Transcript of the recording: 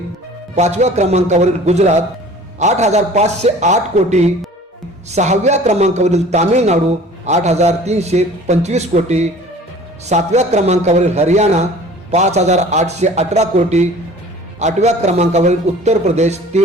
पाचव्या क्रमांकावरील गुजरात 8508 कोटी, सहाव्या क्रमांकावरील तामिळनाडू 8325 कोटी, सातव्या क्रमांकावरील हरियाणा 5818 कोटी, आठव्या क्रमांकावरील उत्तर प्रदेश.